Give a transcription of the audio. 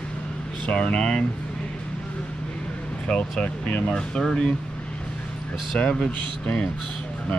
SAR9, Keltec PMR 30, a Savage Stance.